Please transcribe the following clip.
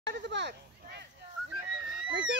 Out of the box. Mercedes.